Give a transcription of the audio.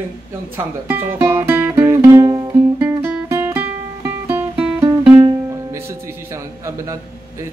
用唱的，嗦发咪瑞哆。没事自己去想，啊不那。